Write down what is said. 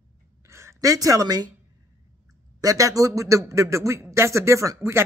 They telling me that's a different, we got